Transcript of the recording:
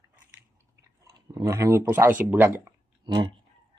Nahingi po sa akin si Bulag.